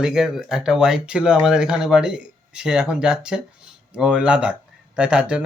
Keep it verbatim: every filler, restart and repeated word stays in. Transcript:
মালিকের একটা ওয়াইফ ছিল আমাদের এখানে বাড়ি, সে এখন যাচ্ছে ও লাদাখ, তাই তার জন্য।